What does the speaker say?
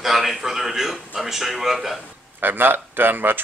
Without any further ado, let me show you what I've done. I've not done much